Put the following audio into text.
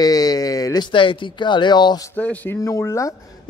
L'estetica, le hostess, il nulla.